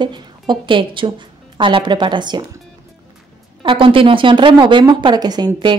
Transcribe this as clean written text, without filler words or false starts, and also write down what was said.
O ketchup a la preparación. A continuación removemos para que se integre.